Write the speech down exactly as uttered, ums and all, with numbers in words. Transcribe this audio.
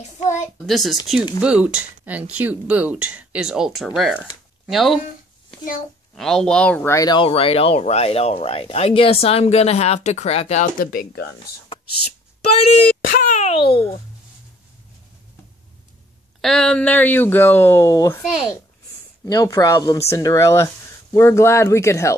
Foot. This is Cute Boot, and Cute Boot is ultra rare. No? Uh, no. Oh, all right, all right, all right, all right. I guess I'm gonna have to crack out the big guns. Spidey Pow! And there you go. Thanks. No problem, Cinderella. We're glad we could help.